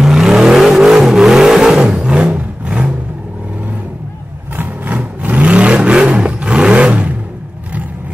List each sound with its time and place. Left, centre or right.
0.0 s vehicle: centre
4.6 s vehicle: right